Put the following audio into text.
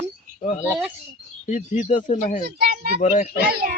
হিত হিত আছে না? হ্যাঁ, বড়।